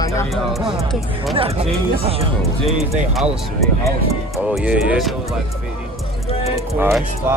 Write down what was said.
$30. The jeans, they Hollister, they Hollister. Oh yeah. That shit was like 50. All right.